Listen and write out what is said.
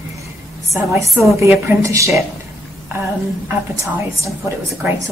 So I saw the apprenticeship advertised and thought it was a great